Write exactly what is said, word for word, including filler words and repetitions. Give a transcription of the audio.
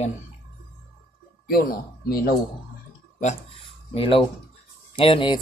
Yan. Yun oh, umilaw. Ba? Umilaw. Ngayon, eh,